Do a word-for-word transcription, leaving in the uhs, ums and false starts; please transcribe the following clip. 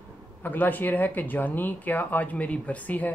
अगला शेर है कि जानी क्या आज मेरी बरसी है।